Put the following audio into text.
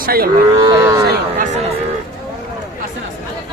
সাইল ভাই, সাইল পার্সেন্ট আছে, পার্সেন্ট আছে।